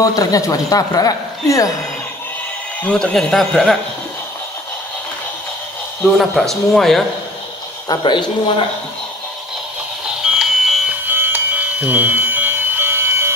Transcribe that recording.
Truknya juga ditabrak, Kak. Iya. Oh, truknya ditabrak, Kak. Duh, nabrak semua ya. Tabrak semua, Kak. Tuh.